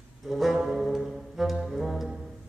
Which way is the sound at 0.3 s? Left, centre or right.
Centre.